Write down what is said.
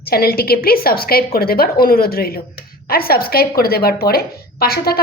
চ্যানেলটিকে please subscribe করে দেবার অনুরোধ রইল। আর সাবস্ক্রাইব করে দেবার পরে পাশে থাকা